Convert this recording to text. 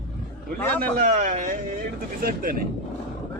ಹುಲಿಯನ್ನೆಲ್ಲ ಹಿಡಿದು ಬಿಸಾಕ್ತಾನೆ.